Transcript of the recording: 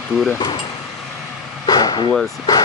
Com ruas.